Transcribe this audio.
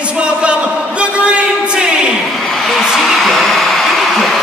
Welcome the green team.